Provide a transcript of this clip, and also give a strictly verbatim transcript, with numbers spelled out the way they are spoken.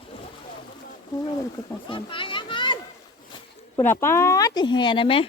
โอ้ยคือปลาซ้ำ คุณอาป้าจะแห่นะแม่